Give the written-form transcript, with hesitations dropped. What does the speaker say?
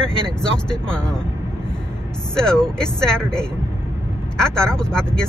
And exhausted mom. So it's Saturday. I thought I was about to get